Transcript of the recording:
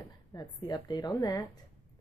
That's the update on that.